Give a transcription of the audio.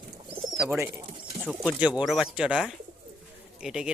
তারপরে শুক্কর যে বড় বাচ্চাটা, এটাকে।